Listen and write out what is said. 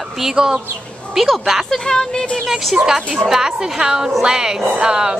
Beagle Basset Hound maybe mix. She's got these Basset Hound legs.